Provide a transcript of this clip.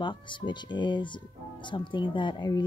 Box, which is something that I really